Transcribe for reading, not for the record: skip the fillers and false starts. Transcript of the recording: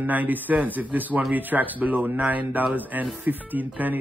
If this one retracts below $9.15,